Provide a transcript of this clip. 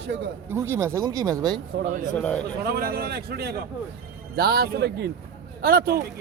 এগুলো কি মাছ? এগুলো কি মাছ ভাই? যা আছে বেগিন। আরে তো।